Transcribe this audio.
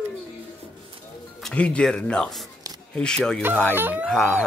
He did enough. He showed you how.